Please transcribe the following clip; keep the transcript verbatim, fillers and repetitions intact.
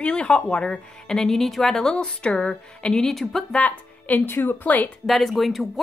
Really hot water, and then you need to add a little stir, and you need to put that into a plate that is going to